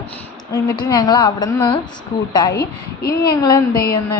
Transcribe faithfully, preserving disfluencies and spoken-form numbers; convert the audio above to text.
എന്നിട്ട് ഞങ്ങൾ അവിടെ നിന്ന് സ്കൂട്ടായി. ഇനി ഞങ്ങൾ എന്ത് ചെയ്യുന്നത്?